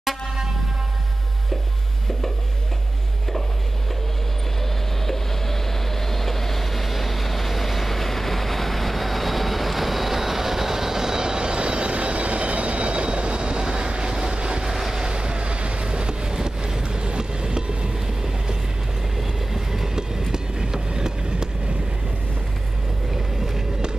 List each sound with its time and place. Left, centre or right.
5.0 s vehicle: centre; by 14.7 s right
14.7 s vehicle: centre
15.0 s vehicle: right
19.1 s train: centre
23.1 s vehicle: centre